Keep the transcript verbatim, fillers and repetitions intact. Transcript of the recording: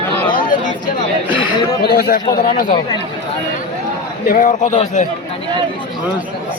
কত হয়েছে? কত রান হয়েছে এ ভাই? ওর কত হয়েছে?